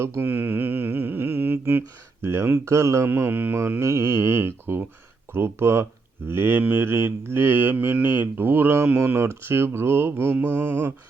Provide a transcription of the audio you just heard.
లెంకలమమ్మ నీకు కృప లేమిని దూరమునర్చి బ్రోవుమా.